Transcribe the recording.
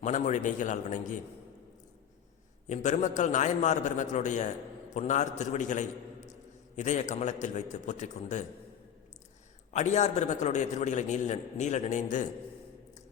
மனமொழி மெய்களால் வணங்கி எம் பெருமக்கள் நாயன்மார் பெருமக்களுடைய பொன்னார் திருவடிகளை இதய கமலத்தில் வைத்து போற்றிக்கொண்டு, அடியார் பெருமக்களுடைய திருவடிகளை நீல நினைந்து.